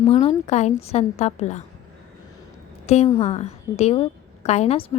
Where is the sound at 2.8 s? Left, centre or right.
Left.